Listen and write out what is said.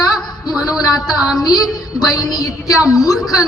म्हणून आता आम्ही बहिणी इतक्या मूर्ख.